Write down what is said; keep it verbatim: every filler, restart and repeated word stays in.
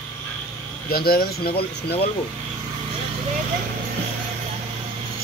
জয়ন্তদার কাছে শুনে বল, শুনে বলবো।